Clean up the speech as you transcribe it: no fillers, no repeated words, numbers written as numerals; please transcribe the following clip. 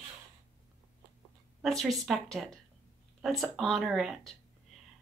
Let's respect it. Let's honor it.